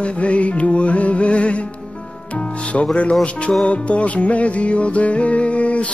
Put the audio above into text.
Y llueve sobre los chopos medio.